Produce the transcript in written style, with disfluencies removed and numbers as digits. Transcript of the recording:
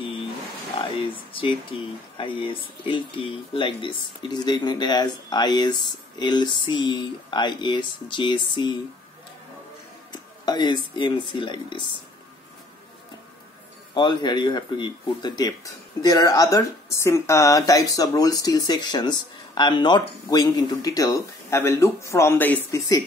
ISJT, ISLT, like this. It is designated as ISLC, ISJC, ISMC, like this. All here you have to put the depth. There are other types of rolled steel sections. I am not going into detail. Have a look from the SP sheet.